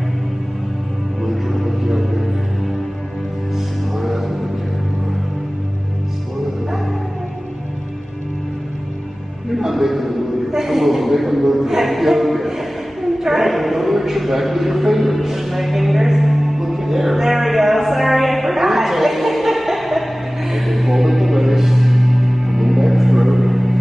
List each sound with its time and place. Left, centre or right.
1.2 s music: centre
3.5 s music: centre
9.6 s music: centre
10.5 s a sound: centre